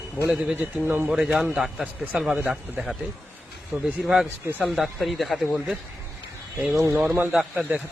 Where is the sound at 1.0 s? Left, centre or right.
Centre.